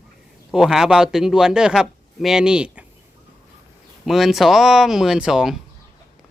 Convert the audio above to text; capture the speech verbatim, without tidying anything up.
โทรหาเบาตึงดวนเด้อครับ แม่นี่ หมื่นสองหมื่นสอง